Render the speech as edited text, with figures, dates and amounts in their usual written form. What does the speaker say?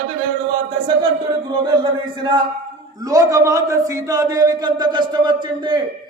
ఆ దశకంఠుని గృహమెల్ల తీసిన లోకమాత సీతాదేవికి అంత కష్టం వచ్చింది.